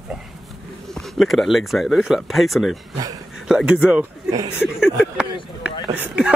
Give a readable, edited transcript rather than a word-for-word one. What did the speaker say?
Look at that legs, mate. Look at that pace on him. Like gazelle.